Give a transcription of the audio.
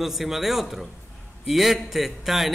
Encima de otro. Y este está en